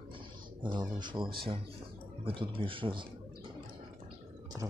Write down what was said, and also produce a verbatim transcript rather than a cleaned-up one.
Залишилося, би тут більше.